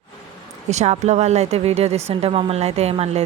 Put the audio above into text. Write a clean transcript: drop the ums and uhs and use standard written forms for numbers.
ఈ షాప్లో వాళ్ళు అయితే వీడియో తీస్తుంటే మమ్మల్ని అయితే ఏమనలేదు.